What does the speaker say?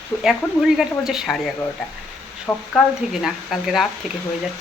তো এখন ঘড়ির কাঁটা বলছে 11:30। সকাল থেকে না, কালকে রাত থেকে হয়ে যাচ্ছে।